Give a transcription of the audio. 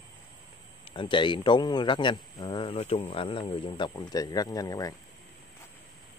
Anh chạy anh trốn rất nhanh. Nói chung ảnh là người dân tộc, anh chạy rất nhanh các bạn.